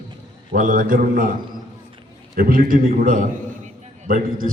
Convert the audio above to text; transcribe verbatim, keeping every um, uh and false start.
వాళ్ళ దగ్గర ఉన్న ఎబిలిటీని కూడా బయటికి.